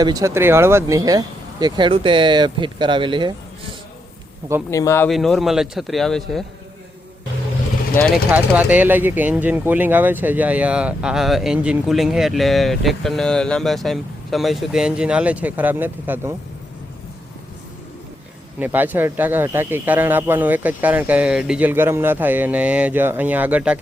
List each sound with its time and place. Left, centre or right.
0.0 s speech: centre
4.7 s speech: centre
7.9 s speech: centre
18.6 s speech: centre